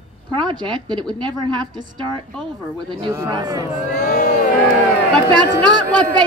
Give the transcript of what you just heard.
project, that it would never have to start over with a new process. But that's not what they